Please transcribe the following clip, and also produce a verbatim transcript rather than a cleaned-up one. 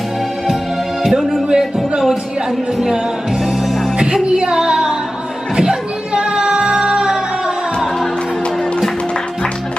너는 왜 돌아오지 않느냐? 카니야, 카니야.